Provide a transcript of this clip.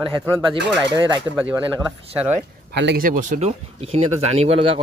মানে হেডফোনত বাজিব, ৰাইটত বাজিব, মানে এনেকুৱা এটা ফিচাৰ হয়। ভাল লাগিছে বস্তুটো। এইখিনি এটা জানিব লগা।